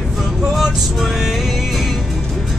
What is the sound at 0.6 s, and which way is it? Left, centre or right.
Vehicle, centre.